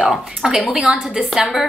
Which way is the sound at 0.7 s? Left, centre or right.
Right.